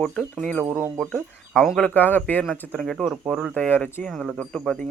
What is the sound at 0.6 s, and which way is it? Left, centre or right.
Speech, right.